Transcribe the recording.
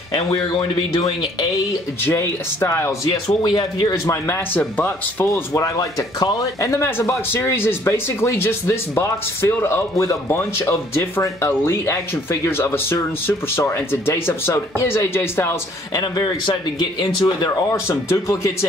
And we are going to be doing AJ Styles. Yes, what we have here is my massive box full is what I like to call it. And the massive box series is basically just this box filled up with a bunch of different elite action figures of a certain superstar. And today's episode is AJ Styles, and I'm very excited to get into it. There are some duplicates.